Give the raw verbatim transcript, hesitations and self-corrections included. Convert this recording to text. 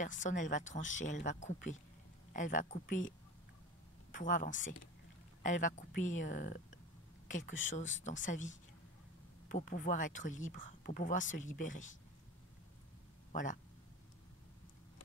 Personne, elle va trancher, elle va couper. Elle va couper pour avancer. Elle va couper euh, quelque chose dans sa vie pour pouvoir être libre, pour pouvoir se libérer. Voilà.